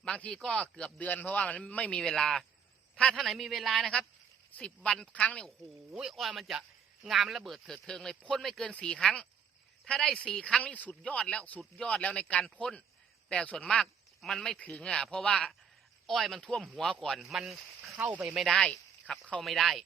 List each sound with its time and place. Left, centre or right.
0.0 s speech: centre
0.9 s speech: left
2.0 s a man's voice: centre
4.6 s speech: centre
5.9 s speech: centre
7.9 s speech: centre
12.5 s speech: centre
14.2 s speech: centre
16.0 s speech: centre
17.2 s speech: centre
18.0 s speech: right
18.6 s speech: centre
19.4 s speech: centre